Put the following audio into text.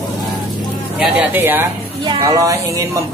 Nah, ini adik-adik ya. Kalau ingin.